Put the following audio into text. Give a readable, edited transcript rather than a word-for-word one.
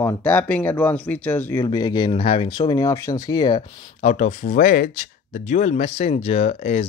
On tapping advanced features, you'll be again having so many options here, out of which the dual messenger is